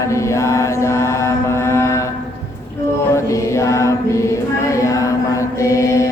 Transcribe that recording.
Yācāma. Dutiyampi mayaṃ bhante